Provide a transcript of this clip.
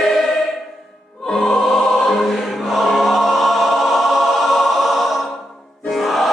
모든 것.